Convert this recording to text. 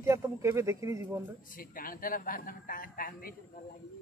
ତ ମୁଁ କେବେ ଦେଖିନି ଜୀବନରେ। ସେ ଟାଣିଥିଲା, ଟାଣି ଦେଇଛି।